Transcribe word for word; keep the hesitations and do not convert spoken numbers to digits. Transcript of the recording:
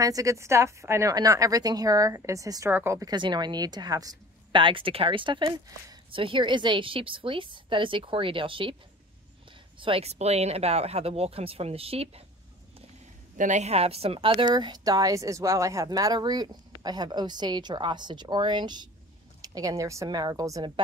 Kinds of good stuff. I know not everything here is historical because, you know, I need to have bags to carry stuff in. So here is a sheep's fleece. That is a Corriedale sheep. So I explain about how the wool comes from the sheep. Then I have some other dyes as well. I have madder root. I have Osage or Osage orange. Again, there's some marigolds in a bag.